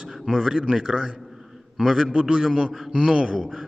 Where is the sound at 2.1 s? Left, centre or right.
Centre.